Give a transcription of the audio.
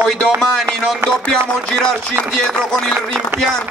Noi domani non dobbiamo girarci indietro con il rimpianto.